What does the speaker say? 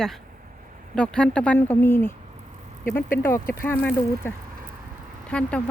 จ้ะ ดอกทานตะวันก็มีนี่ เดี๋ยวมันเป็นดอกจะพามาดูจ้ะ ทานตะวัน